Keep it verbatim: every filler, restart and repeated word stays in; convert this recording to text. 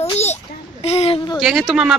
¿Quién es tu mamá?